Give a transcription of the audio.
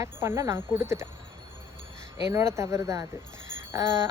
பண்ண நான் கொடுத்துட்டேன். என்னோட தவறு தான் அது.